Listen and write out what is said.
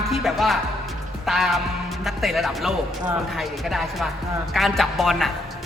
ที่แบบว่าตามนักเตะระดับโลกคนไทยเองก็ได้ใช่ป่ะการจับบอลน่ะ